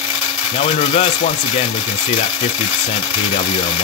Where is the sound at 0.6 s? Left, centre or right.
Left.